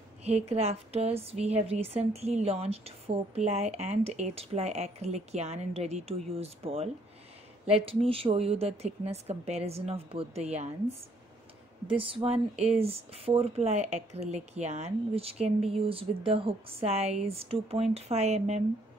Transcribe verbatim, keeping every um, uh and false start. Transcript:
Hey crafters, we have recently launched four ply and eight ply acrylic yarn in ready to use ball. Let me show you the thickness comparison of both the yarns. This one is four ply acrylic yarn, which can be used with the hook size two point five millimeters.